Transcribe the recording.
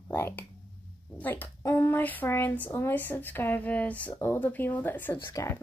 Like all my friends, all my subscribers, all the people that subscribe.